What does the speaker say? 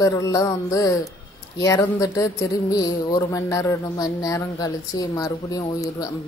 சிலரெல்லாம் வந்து இறந்துட்டு திரும்பி 1 மணி நேரம் 2 மணி நேரம் கழித்து மறுபடியும் உயிர்.